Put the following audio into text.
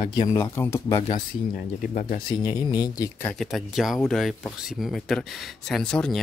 Bagian belakang untuk bagasinya. Jadi bagasinya ini jika kita jauh dari proximeter sensornya,